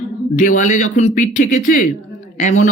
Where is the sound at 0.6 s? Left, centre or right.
Left.